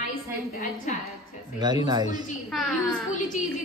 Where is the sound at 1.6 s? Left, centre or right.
Centre.